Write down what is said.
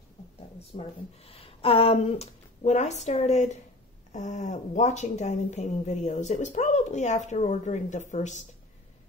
Oh, that was Marvin. When I started watching diamond painting videos, it was probably after ordering the first